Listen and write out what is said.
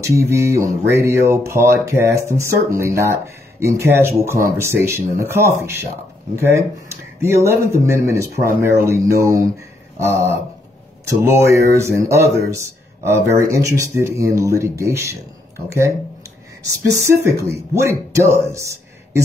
TV, on the radio, podcast, and certainly not in casual conversation in a coffee shop, okay? The 11th Amendment is primarily known to lawyers and others very interested in litigation, okay? Specifically, what it does is